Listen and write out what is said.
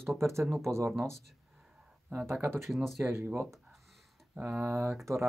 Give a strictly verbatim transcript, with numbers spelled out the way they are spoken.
sto percent pozornosť. Takáto činnosť je aj život, ktorá